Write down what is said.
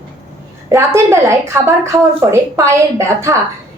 রাতের বেলায় খাবার খাওয়ার পরে পায়ের ব্যথা।